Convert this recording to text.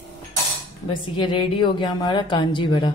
बस ये रेडी हो गया हमारा कांजी वड़ा।